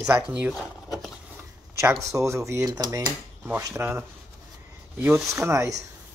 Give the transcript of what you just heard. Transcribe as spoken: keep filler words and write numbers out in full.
Isaac Newton, Thiago Souza, eu vi ele também mostrando. E outros canais.